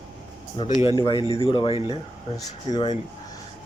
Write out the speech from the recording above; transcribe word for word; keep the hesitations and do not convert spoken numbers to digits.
అంటే ఇవన్నీ వైన్లు, ఇది కూడా వైన్లే ఫ్రెండ్స్, ఇది వైన్.